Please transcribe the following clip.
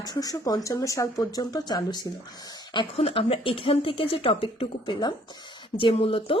1855 সাল পর্যন্ত চালু ছিল। এখন আমরা এখান থেকে যে টপিকটুকু পেলাম যে মূলত